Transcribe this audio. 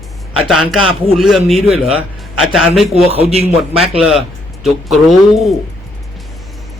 อาจารย์กล้าพูดเรื่องนี้ด้วยเหรอ อาจารย์ไม่กลัวเขายิงหมดแม็กเลยจุกรู